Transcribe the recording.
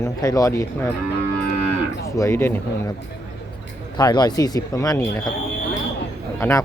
ไทยรอดีนะครับ สวยเด่นนะครับ ถ่าย140ประมาณนี้นะครับ อนา